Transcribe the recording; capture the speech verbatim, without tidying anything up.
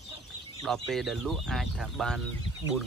ដល់ពេលដែលលក់អាចថាបានបួន។